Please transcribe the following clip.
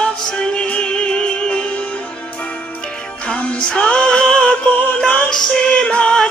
없으니 감사하고 낙심하지.